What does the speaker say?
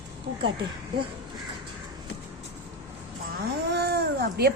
பூக்காட்டு அப்படியே.